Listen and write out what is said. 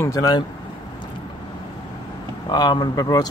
Tonight. I brought